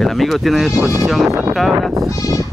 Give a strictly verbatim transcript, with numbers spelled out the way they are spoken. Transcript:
El amigo tiene a disposición estas cabras.